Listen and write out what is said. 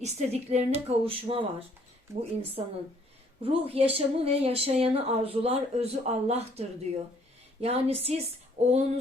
İstediklerine kavuşma var bu insanın. Ruh yaşamı ve yaşayanı arzular, özü Allah'tır diyor. Yani siz oğlunuz